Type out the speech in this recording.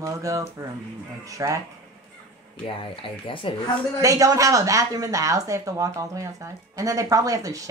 Logo from, like, Shrek. Yeah, I guess it is. How did I? They don't have a bathroom in the house. They have to walk all the way outside. And then they probably have to